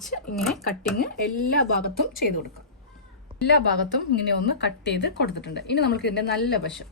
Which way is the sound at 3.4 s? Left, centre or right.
Left.